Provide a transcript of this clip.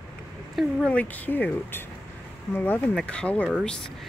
They're really cute. I'm loving the colors.